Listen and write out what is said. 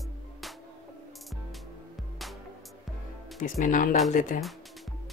इसमें नान डाल देते हैं।